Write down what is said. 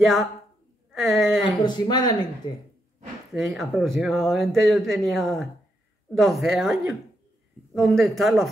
Ya. Aproximadamente. Sí, aproximadamente yo tenía 12 años. ¿Dónde está la